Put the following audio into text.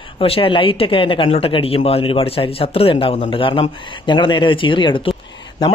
പക്ഷേ ആ ലൈറ്റൊക്കെ അതിന്റെ കണ്ണിലോട്ടൊക്കെ അടിക്കുമ്പോൾ അതിനൊരുപാട് ശത്രുത ഉണ്ടാകുന്നുണ്ട്. കാരണം ഞങ്ങളുടെ നേരെ അത് ചീറിയെടുത്തു. നമ്മൾ.